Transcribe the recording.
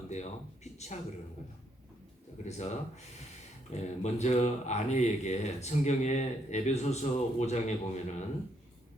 돼요. 피차 그러는 거예요. 그래서 먼저 아내에게 성경의 에베소서 5장에 보면은.